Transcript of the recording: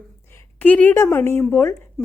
കിരീടമണിയുമ്പോൾ.